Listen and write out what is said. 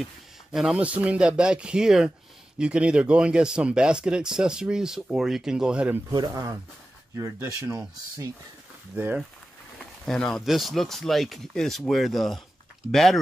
And I'm assuming that back here, you can either go and get some basket accessories, or you can go ahead and put on your additional seat there. And this looks like is where the battery.